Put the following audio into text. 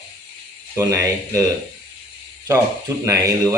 ตัวไหน ชอบชุดไหนหรือว่า